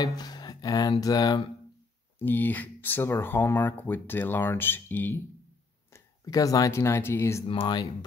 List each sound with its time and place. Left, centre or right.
0.0 s speech: left
2.1 s speech: left
5.9 s speech: left
7.4 s speech: left